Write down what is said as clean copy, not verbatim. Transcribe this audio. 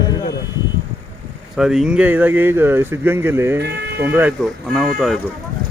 Sir, ಹಿಂಗೆ ಇದಾಗಿ ಈಗ ಸಿದ್ಧಗಂಗೆಲಿ ತೊಂದರೆ ಆಯಿತು, ಅನಾಹುತ ಆಯಿತು.